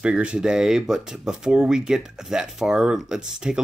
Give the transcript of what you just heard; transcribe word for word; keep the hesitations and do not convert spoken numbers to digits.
Figure today, but before we get that far, let's take a